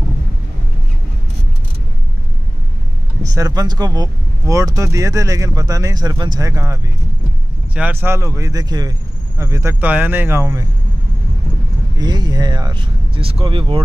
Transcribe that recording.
सरपंच को वोट तो दिए थे, लेकिन पता नहीं सरपंच है कहाँ अभी। 4 साल हो गई देखे हुए, अभी तक तो आया नहीं गांव में। यही है यार, जिसको भी वोट।